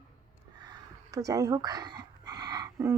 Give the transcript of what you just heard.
তো যাই হোক।